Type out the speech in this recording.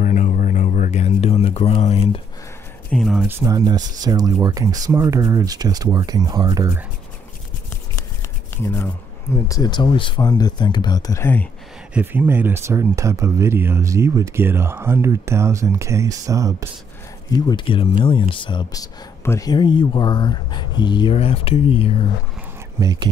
And over and over again, doing the grind. You know, it's not necessarily working smarter, it's just working harder. You know, it's always fun to think about that, hey, if you made a certain type of videos, you would get 100,000 K subs. You would get 1 million subs. But here you are, year after year, making